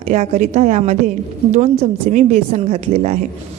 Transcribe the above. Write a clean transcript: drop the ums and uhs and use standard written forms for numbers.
याकरिता यामध्ये 2 चमचे मी बेसन घातलेलं आहे.